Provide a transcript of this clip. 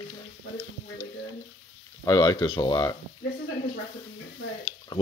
But it's really good. I like this a lot. This isn't his recipe, but...